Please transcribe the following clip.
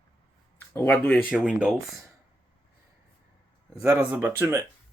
Ładuje się Windows. Zaraz zobaczymy.